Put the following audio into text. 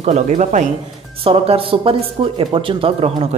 ଲଗାଇବା ପାଇଁ ସରକାର ସୁପାରିଶକୁ ଏପର୍ଯ୍ୟନ୍ତ ଗ୍ରହଣ।